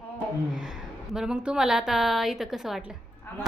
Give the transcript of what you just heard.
बरं, मग तुम्हाला आता इथं कसं वाटलं?